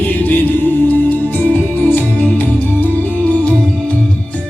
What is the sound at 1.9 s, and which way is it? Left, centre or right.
Music, left.